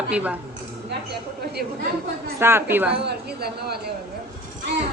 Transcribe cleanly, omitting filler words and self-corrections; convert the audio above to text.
પીવા, સા પીવા.